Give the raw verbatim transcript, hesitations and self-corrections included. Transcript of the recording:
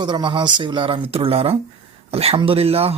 సోదర మహాశివులారా, మిత్రులారా, అల్హమ్దులిల్లాహ్.